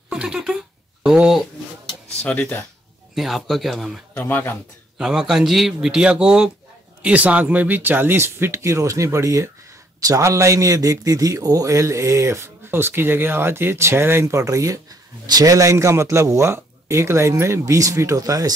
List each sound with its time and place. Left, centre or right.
0.1 s a man's voice: centre
2.2 s speech: centre
3.2 s speech: centre
4.1 s a man's voice: left
4.9 s a man's voice: centre; by 18.5 s right